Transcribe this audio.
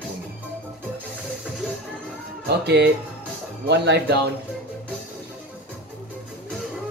Okay, one life down.